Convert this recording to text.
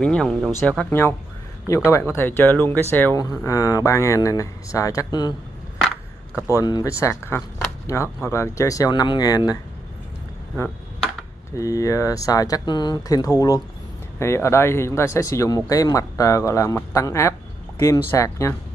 Những dòng cell khác nhau. Ví dụ các bạn có thể chơi luôn cái cell 3000 này này, xài chắc cả tuần với sạc ha. Đó, hoặc là chơi cell 5000 này. Đó. Thì xài chắc thiên thu luôn. Thì ở đây thì chúng ta sẽ sử dụng một cái mạch gọi là mạch tăng áp kim sạc nha.